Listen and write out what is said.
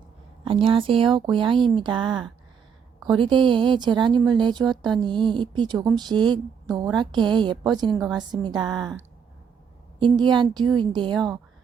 안녕하세요. 고양이입니다. 걸이대에 제라늄을 내주었더니 잎이 조금씩 노랗게 예뻐지는 것 같습니다. 인디안 듀인데요.